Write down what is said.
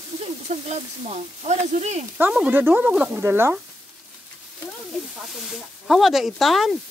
Sa gloves mo. Wala suri. Tama gud duha man gud akong dala. Hawa da itan.